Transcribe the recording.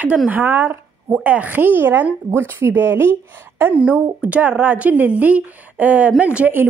واحد النهار وأخيرا قلت في بالي انه جا الراجل اللي ملجئي.